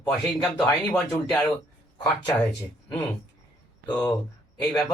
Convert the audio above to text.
পয়সা ইনকাম তো হয়নি, বরঞ্চ উল্টে আরও খরচা হয়েছে। তো এই ব্যাপার।